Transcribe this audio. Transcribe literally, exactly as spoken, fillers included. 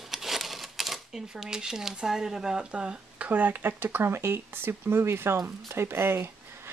Information inside it about the Kodak Ektachrome eight super movie film, type A.